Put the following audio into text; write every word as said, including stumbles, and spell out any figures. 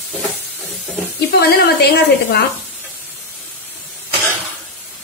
இப்போ வந்து நம்ம தேங்காய் சேர்த்துக்கலாம்.